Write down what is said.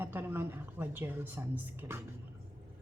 Ito naman Aqua Gel Sunscreen.